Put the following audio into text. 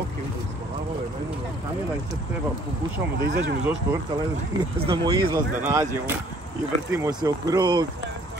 Ok, uzeli smo lavove, majmune, Kamila i sad treba, pokušavamo da izađemo iz zoološkog vrta, ali ne znamo izlaz da nađemo i vrtimo se u krug.